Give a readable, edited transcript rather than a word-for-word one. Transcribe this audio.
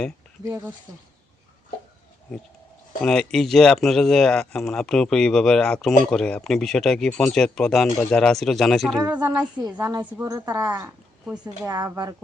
বিয়ে করছে। মানে এই যে আপনারা যে মানে আপনার উপর এইভাবে আক্রমণ করে, আপনি বিষয়টা কি পঞ্চায়েত প্রধান বা যারা আছিল জানাইছিলেন? তারা জানাইছি, জানাইছি পরে তারা কইছে যে আবার।